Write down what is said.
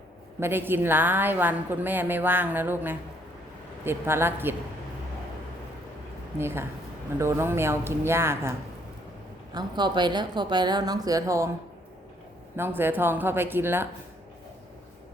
ไม่ได้กินหลายวันคุณแม่ไม่ว่างนะลูกนะ ติดภารกิจ นี่ค่ะ มาดูน้องแมวกินหญ้าค่ะ เอาเข้าไปแล้วเข้าไปแล้วน้องเสือทอง น้องเสือทองเข้าไปกินแล้ว